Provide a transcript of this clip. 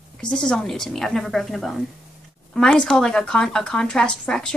Because this is all new to me. I've never broken a bone. Mine is called like a contrast fracture.